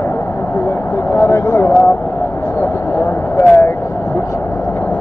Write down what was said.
Not I go stuff in the garbage bags.